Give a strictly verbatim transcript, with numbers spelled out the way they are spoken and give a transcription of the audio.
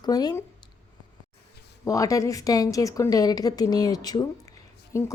కొని వాటర్ని స్టాండ్ చేసుకొని డైరెక్ట్గా తినేయొచ్చు. ఇంకో.